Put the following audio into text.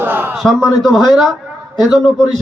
সম্মানিত ভাইরা, এজন্য।